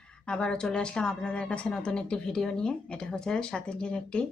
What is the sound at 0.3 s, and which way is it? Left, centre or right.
A woman's voice, centre.